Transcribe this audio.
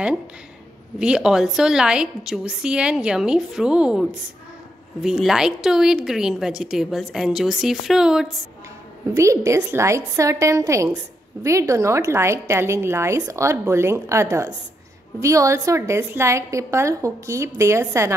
And we also like juicy and yummy fruits. We like to eat green vegetables and juicy fruits. We dislike certain things. We do not like telling lies or bullying others. We also dislike people who keep their surroundings.